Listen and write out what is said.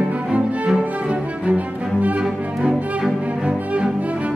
(no speech)